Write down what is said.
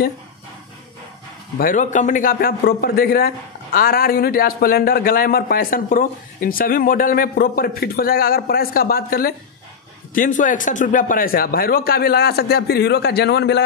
Bhairav company का आप यहाँ प्रॉपर देख रहे हैं, RR unit, Splendor, Glamour, Passion Pro, इन सभी मॉडल में प्रॉपर फिट हो जाएगा। अगर प्राइस का बात कर ले 361 रुपया प्राइस है। आप भैरव का भी लगा सकते हैं, फिर हीरो का जेन्युइन भी लगा।